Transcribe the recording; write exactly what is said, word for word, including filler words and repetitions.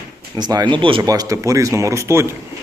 Не знаю, ну дуже, бачите, по-різному ростуть.